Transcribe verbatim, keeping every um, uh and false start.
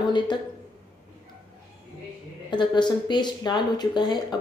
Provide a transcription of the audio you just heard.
होने तक। अदरक लहसुन पेस्ट लाल हो चुका है। अब।